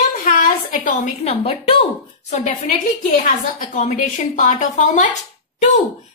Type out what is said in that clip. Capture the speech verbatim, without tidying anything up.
Has atomic number two. So definitely K has an accommodation part of how much? two.